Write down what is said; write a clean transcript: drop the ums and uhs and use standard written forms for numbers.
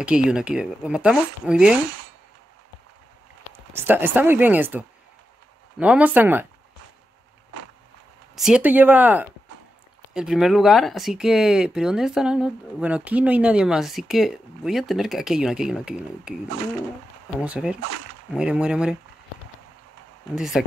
Aquí hay uno, aquí. ¿Lo matamos? Muy bien. Está muy bien esto. No vamos tan mal. 7 lleva el primer lugar, así que... ¿Pero dónde estarán? Bueno, aquí no hay nadie más, así que voy a tener que... Aquí hay uno, aquí hay uno, aquí hay uno, aquí hay uno. Vamos a ver. Muere, muere, muere. ¿Dónde está?